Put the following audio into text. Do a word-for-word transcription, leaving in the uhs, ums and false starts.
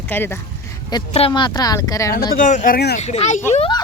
ആൾക്കാരിതാ, എത്ര മാത്രം ആൾക്കാരാണ്. ഇറങ്ങി നടക്കണേ. അയ്യോ.